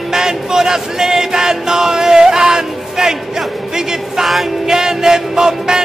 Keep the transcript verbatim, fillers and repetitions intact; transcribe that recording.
Moment, wo das Leben neu anfängt. Ja, bin gefangen im Moment.